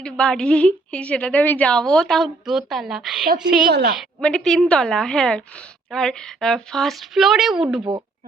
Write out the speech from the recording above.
বাড়ি, সেটাতে আমি যাবো, তাও দোতলা, সেই মানে তিনতলা, হ্যাঁ। আর ফার্স্ট ফ্লোরে উঠবো।